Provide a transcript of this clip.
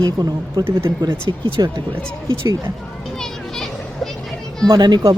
কোনো প্রতিবেদন করেছে, কিছু একটা করেছে, কিছুই না। বনানী।